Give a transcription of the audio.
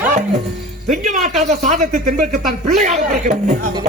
திங்க மாட்டாத சாதத்தை தின்பதற்கு தான் பிள்ளையாக பிறக்க.